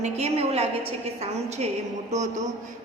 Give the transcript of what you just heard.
કેમ એવું લાગે છે કે સાઉન્ડ છે એ મોટો હતો?